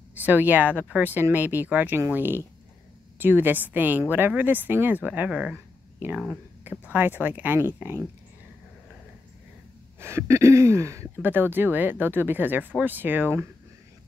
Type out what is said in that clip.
So yeah, the person may begrudgingly do this thing, whatever this thing is, whatever, you know, could apply to like anything. But they'll do it. They'll do it because they're forced to.